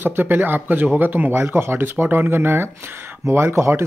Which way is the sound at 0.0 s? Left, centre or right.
Right.